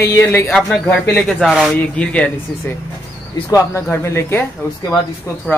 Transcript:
ये अपना घर पे लेके जा रहा हूँ, ये गिर गया नीचे से, इसको अपना घर में लेके उसके बाद इसको थोड़ा।